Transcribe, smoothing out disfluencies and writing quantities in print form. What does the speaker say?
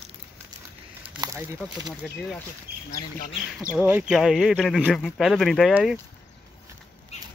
भाई दीपक खुद मत कर दिए, मैं नहीं निकालूंगा। ओ भाई क्या है ये, इतने दिन से पहले तो नहीं था यार ये।